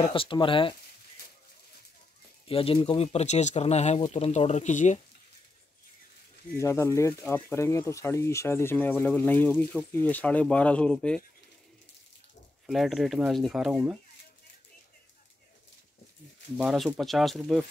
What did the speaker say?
Customer है या जिनको भी परचेज़ करना है वो तुरंत ऑर्डर कीजिए। ज़्यादा लेट आप करेंगे तो साड़ी शायद इसमें अवेलेबल नहीं होगी, क्योंकि ये 1250 रुपये फ्लैट रेट में आज दिखा रहा हूँ मैं। 1250 रुपये।